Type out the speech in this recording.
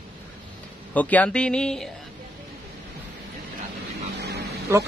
Hokianti ini.